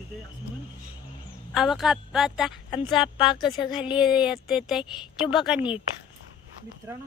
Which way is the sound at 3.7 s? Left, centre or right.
Centre.